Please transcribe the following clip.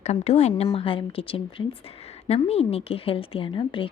Welcome to Annam Aharam kitchen friends. நம்ம இன்றைக்கி ஹெல்த்தியான பிரேக்.